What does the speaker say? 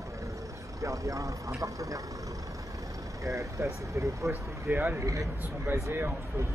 super bien, enfin, un partenaire plutôt. Putain, c'était le poste idéal, les mecs qui sont basés entre